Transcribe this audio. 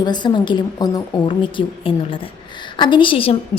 ദിവസമെങ്കിലും ഒന്ന് ഓർമ്മിക്കൂ എന്നുള്ളത്. അതിനുശേഷം.